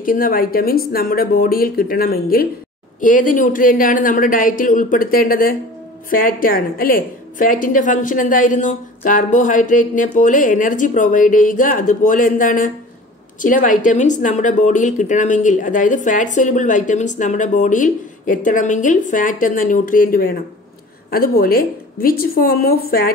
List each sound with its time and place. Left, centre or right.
0.0 s speech: left